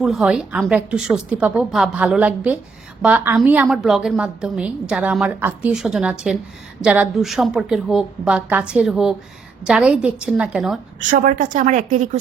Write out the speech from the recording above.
হয়, আমরা একটু স্বস্তি পাবো বা ভালো লাগবে। বা আমি আমার ব্লগের মাধ্যমে যারা আমার আত্মীয় স্বজন আছেন, যারা দূরসম্পর্কের হোক বা কাছের হোক, যারাই দেখছেন না কেন, সবার কাছে আমার একটাই রিকোয়েস্ট।